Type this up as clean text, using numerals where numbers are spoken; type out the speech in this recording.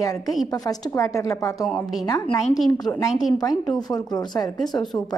இருக்குது. இப்போ ஃபஸ்ட் குவார்ட்டரில் பார்த்தோம் அப்படின்னா 19.24 க்ரோர்ஸாக இருக்குது. So super.